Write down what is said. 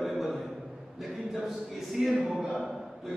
Available है, लेकिन जब KCN होगा तो।